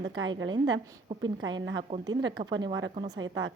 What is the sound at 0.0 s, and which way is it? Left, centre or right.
A woman's voice, right.